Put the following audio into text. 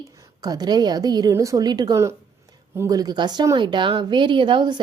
கதிரையாவது இருன்னு சொல்லிட்டு இருக்கணும். உங்களுக்கு கஷ்டமாயிட்டா வேறு ஏதாவது.